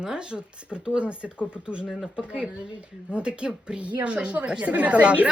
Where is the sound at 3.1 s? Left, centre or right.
Right.